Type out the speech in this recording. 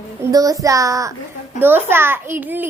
Dosa, dosa, idli.